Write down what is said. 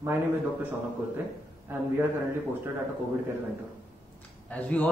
My name is Dr. Shaunak Kurte and we are currently posted at a COVID care center. As we all